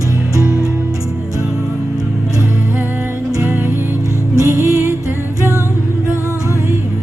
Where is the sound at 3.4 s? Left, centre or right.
Right.